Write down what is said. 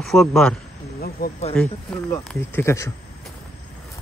আকবার। আল্লাহু আকবার। এই এদিক থেকে আসো।